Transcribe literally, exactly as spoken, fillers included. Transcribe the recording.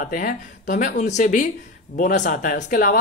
आते हैं तो हमें उनसे भी बोनस आता है। उसके अलावा।